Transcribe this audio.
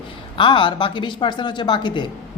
আর বাকি 20% হচ্ছে বাকিতে।